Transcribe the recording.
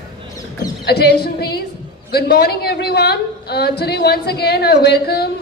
Attention please. Good morning everyone. Today once again I welcome